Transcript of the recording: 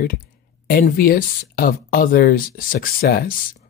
Envious of others' success.